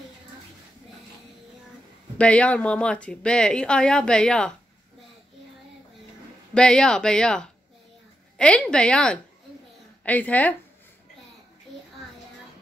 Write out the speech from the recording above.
بيان ماماتي. ب اي آ يا بيا. بيا بيا. ان بيان. عيدها.